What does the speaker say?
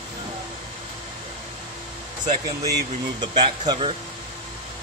Secondly, remove the back cover.